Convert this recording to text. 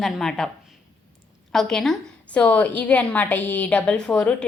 అనమాట. ఓకేనా? సో ఇవి అనమాట ఈ 44.